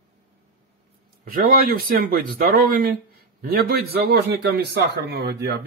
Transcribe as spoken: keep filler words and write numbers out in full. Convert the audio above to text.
Желаю всем быть здоровыми, не быть заложниками сахарного диабета.